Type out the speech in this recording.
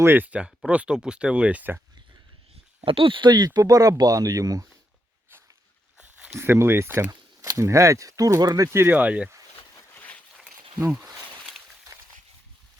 Листя, просто опустив листя. А тут стоїть по барабану йому. З цим листям. Він геть, тургор не тіряє. Ну.